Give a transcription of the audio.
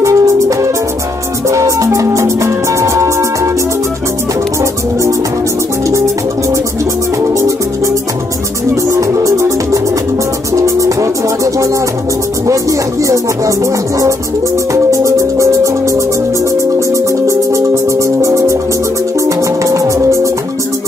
Dr. Adébọ́lá, mo kí ẹ kí ẹ mọ̀ gbà fún ẹ tó.